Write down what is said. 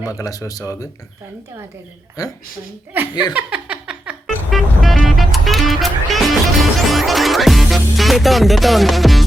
ಬ್ರಹ್ಮಕಲಶೋತ್ಸವಗ್. ಪಂತೆ ಮಾತಾಡಲ್ಲ. ಹ? ಪಂತೆ. ಏರ್. ದೆತೊನ್ ದೆತೊನ್.